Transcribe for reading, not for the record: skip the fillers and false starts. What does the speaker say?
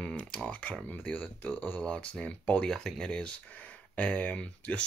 Oh, I can't remember the other lad's name. Bolly, I think it is.